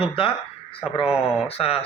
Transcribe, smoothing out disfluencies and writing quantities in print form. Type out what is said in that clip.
குப்தா, அப்புறம்.